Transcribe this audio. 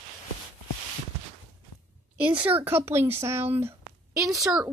Insert coupling sound. Insert.